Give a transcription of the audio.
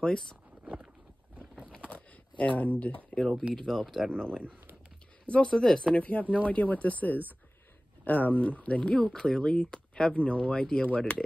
Place. And it'll be developed, I don't know when. There's also this, and if you have no idea what this is, then you clearly have no idea what it